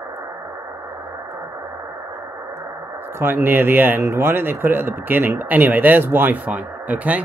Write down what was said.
Quite near the end. Why don't they put it at the beginning? But anyway, there's Wi-Fi, okay?